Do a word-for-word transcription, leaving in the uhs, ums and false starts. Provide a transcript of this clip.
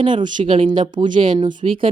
ಋಷಿಗಳಿಂದ ಪೂಜೆಯನ್ನು ಸ್ವೀಕರಿಸಿ.